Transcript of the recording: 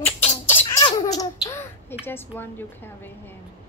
He just want you carry him.